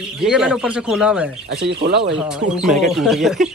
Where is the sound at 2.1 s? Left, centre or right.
Centre.